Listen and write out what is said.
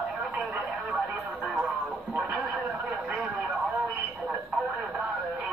Everything that everybody else do wrong. But you sitting up here abusing your only oldest daughter.